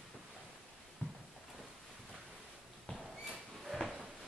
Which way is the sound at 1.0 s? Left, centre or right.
Left.